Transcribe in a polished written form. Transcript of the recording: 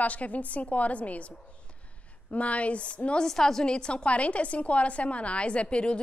Acho que é 25 horas mesmo. Mas nos Estados Unidos são 45 horas semanais, é período